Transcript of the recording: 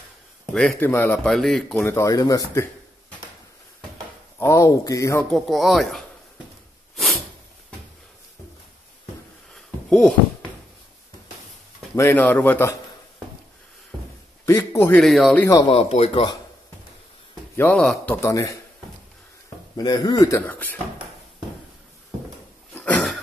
Lehtimäellä päin liikkuu, niin tää on ilmeisesti auki ihan koko ajan. Huh. Meinaa ruveta pikkuhiljaa lihavaa poika jalat niin menee hyytelöksi.